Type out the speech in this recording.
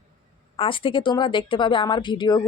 আজ থেকে তোমরা দেখতে পাবে আমার ভিডিও।